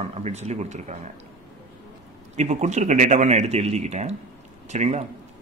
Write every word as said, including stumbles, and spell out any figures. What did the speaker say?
அப்படின்னு சொல்லி கொடுத்துருக்காங்க. இப்போ கொடுத்துருக்க டேட்டாவை நான் எடுத்து எழுதிக்கிட்டேன், சரிங்களா?